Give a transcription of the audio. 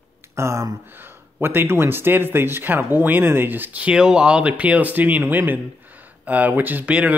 What they do instead is they just kind of go in and they just kill all the Palestinian women, which is better.